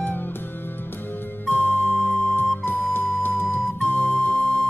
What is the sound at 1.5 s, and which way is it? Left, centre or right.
Music, left.